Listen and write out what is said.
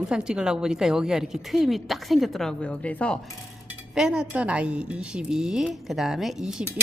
영상 찍으려고 보니까 여기가 이렇게 틈이 딱 생겼더라고요. 그래서 빼놨던 아이 22, 그 다음에 21.